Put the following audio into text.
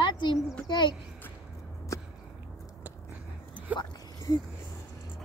Team. Okay. Fuck.